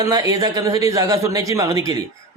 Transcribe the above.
ये जा करण्यासाठी जागा सोडण्याची मागणी केली.